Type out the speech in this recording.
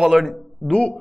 Valor do